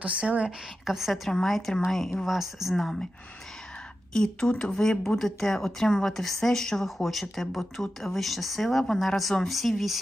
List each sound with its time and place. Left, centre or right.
0.0 s speech: right
0.9 s a woman's voice: centre
1.3 s a woman's voice: centre
2.7 s a woman's voice: centre
4.1 s a woman's voice: centre